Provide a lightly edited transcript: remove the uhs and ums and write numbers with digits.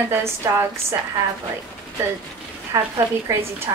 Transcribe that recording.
Those dogs that have puppy crazy time.